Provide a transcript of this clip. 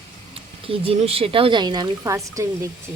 কি জিনিস সেটাও জানি না, আমি ফার্স্ট টাইম দেখছি।